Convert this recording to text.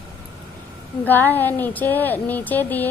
गा है नीचे दिए।